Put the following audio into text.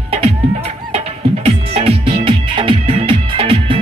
(no speech)